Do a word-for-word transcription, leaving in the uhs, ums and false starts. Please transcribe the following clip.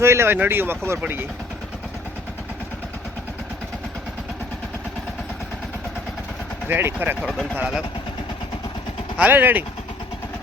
જોઈ લેવાય, નળીઓમાં ખબર પડી જાય. રેડી ખરેખર દંતાર હાલે હાલે રેડી.